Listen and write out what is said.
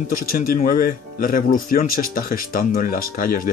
1989, la revolución se está gestando en las calles de